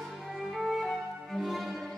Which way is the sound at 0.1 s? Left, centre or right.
Centre.